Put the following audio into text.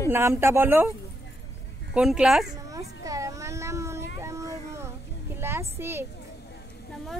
নামটা বলো, কোন ক্লাস? নমস্কার, আমার নাম মনিকা মুর্মু, ক্লাস 6।